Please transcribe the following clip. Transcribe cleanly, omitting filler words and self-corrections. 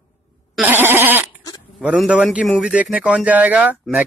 वरुण धवन की मूवी देखने कौन जाएगा? मैं।